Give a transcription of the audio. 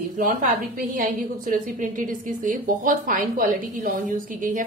Lawn fabric पे ही आएंगी खूबसूरत सी प्रिंटेड इसकी स्लीव। बहुत फाइन क्वालिटी की लॉन यूज की गई है।